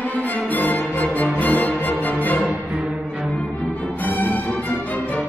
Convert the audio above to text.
(no speech)